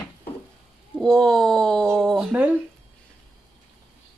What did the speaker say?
Wow. Smell?